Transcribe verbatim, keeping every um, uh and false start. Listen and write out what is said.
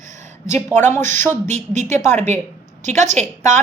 যে পরামর্শ দিতে পারবে, ঠিক আছে, তার।